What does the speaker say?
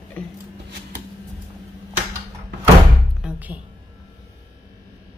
Okay.